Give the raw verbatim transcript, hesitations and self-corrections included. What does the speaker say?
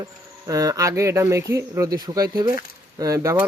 আগে এটা মেখে রোদে শুকাইতে হবে। ব্যবহার।